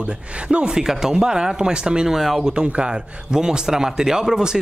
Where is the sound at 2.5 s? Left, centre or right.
Centre.